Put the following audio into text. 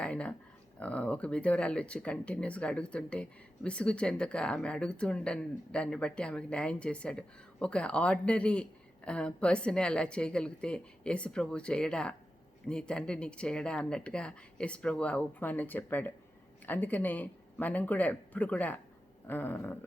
ఆయన ఒక విధవరాలు వచ్చి కంటిన్యూస్గా అడుగుతుంటే విసుగు చెందక ఆమె అడుగుతూ దాన్ని బట్టి ఆమెకు న్యాయం చేశాడు. ఒక ఆర్డినరీ పర్సనే అలా చేయగలిగితే యేసు ప్రభు చేయడా, నీ తండ్రి నీకు చేయడా అన్నట్టుగా యేసు ప్రభు ఆ ఉపమానం చెప్పాడు. అందుకనే మనం కూడా ఎప్పుడు కూడా.